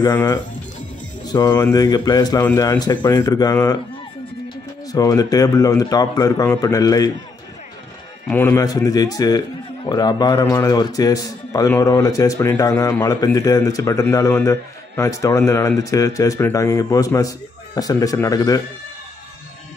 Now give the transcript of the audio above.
இருக்காங்க. ஸோ வந்து இங்கே பிளேயர்ஸ்லாம் வந்து ஹேண்ட் ஷேக் பண்ணிகிட்டு இருக்காங்க. ஸோ வந்து டேபிளில் வந்து டாப்பில் இருக்காங்க. இப்போ நெல்லை 3 மேட்ச் வந்து ஜெயிச்சு ஒரு அபாரமான ஒரு சேஸ், 11 ஓவரில் சேஸ் பண்ணிட்டாங்க. மழை பெஞ்சிட்டே இருந்துச்சு, பட் இருந்தாலும் வந்து மேட்ச் தொடர்ந்து நடந்துச்சு, சேஸ் பண்ணிட்டாங்க. இங்கே post match presentation நடக்குது.